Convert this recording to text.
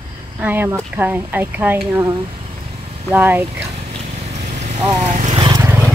I kinda like.